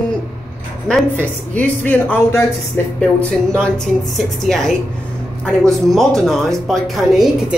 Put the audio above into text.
Memphis. It used to be an old Otis lift built in 1968, and it was modernised by Kone.